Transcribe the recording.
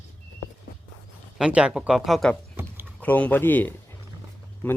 หลังจากประกอบเข้ากับโครง body มัน